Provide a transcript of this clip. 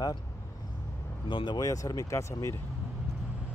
Donde voy a hacer mi casa, mire.